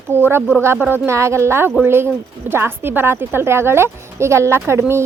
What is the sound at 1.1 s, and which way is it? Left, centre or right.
Speech, right.